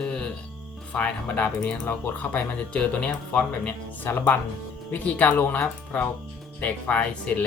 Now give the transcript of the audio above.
ไฟล์ธรรมดาแบบนี้เรากดเข้าไปมันจะเจอตัวเนี้ยฟอนต์แบบเนี้ยสารบัญวิธีการลงนะครับ เราแตกไฟล์เสร็จ